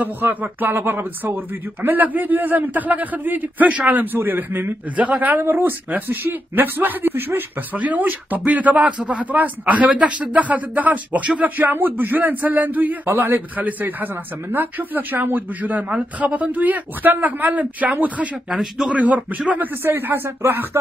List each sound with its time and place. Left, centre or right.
0.0 s a man's voice: right
0.7 s a man's voice: right
4.9 s speech: right
5.4 s a man's voice: right
7.7 s a man's voice: right
18.5 s speech: centre
18.9 s speech: right
19.8 s a man's voice: right